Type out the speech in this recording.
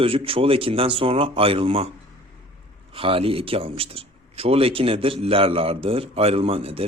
Sözcük çoğul ekinden sonra ayrılma hali eki almıştır. Çoğul eki nedir? Lerlardır. Ayrılma nedir?